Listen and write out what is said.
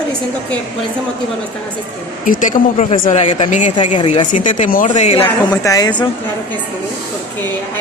Diciendo que por ese motivo no están asistiendo. Y usted como profesora que también está aquí arriba, ¿siente temor de cómo está eso? Claro que sí, porque